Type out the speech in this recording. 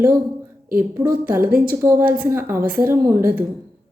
ఎప్పుడూ తలదించుకోవాల్సిన అవసరం ఉండదు.